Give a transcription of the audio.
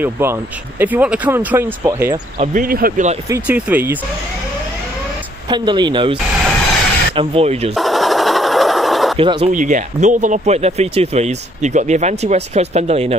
Branch. If you want a common train spot here, I really hope you like 323s, Pendolinos, and Voyagers, because that's all you get. Northern operate their 323s. You've got the Avanti West Coast Pendolino.